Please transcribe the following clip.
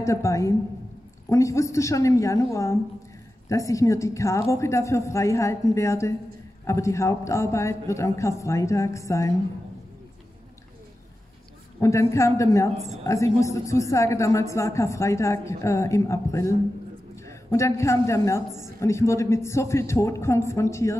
Dabei. Und ich wusste schon im Januar, dass ich mir die Karwoche dafür freihalten werde, aber die Hauptarbeit wird am Karfreitag sein. Und dann kam der März, also ich muss dazu sagen, damals war Karfreitag im April. Und dann kam der März und ich wurde mit so viel Tod konfrontiert.